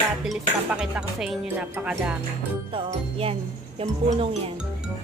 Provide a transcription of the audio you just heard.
Aratilis, papakita ko sa inyo, napakadami. Ito oh, yan. Yung punong yan.